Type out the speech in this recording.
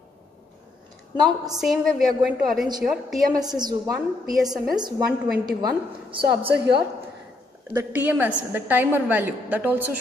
Now same way we are going to arrange here. TMS is 1, PSM is 121. So observe here the TMS, the timer value, that also